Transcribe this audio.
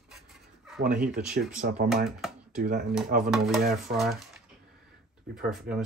Want to heat the chips up, I might do that in the oven or the air fryer. To be perfectly honest.